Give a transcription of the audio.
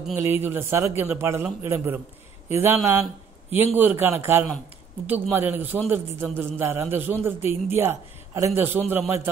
எழுதியுள்ள சரக்கு என்ற பாடலும் இடம்பெறும். இதுதான் நான் இயங்குவதற்கான காரணம். முத்துக்குமார் எனக்கு சுதந்திரத்தை தந்திருந்தார். அந்த சுதந்திரத்தை இந்தியா அடைந்த சுதந்திரமாய்.